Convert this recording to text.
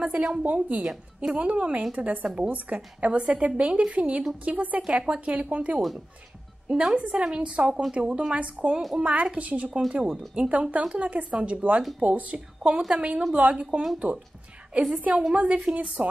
Mas ele é um bom guia. O segundo momento dessa busca é você ter bem definido o que você quer com aquele conteúdo. Não necessariamente só o conteúdo, mas com o marketing de conteúdo. Então, tanto na questão de blog post, como também no blog como um todo. Existem algumas definições.